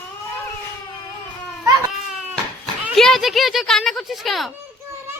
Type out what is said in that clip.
কি হয়েছে, কি হয়েছে, কান্না করছিস কেন?